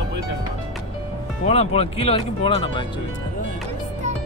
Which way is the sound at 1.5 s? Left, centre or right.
Centre.